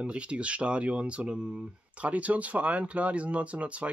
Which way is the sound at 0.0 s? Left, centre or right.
Right.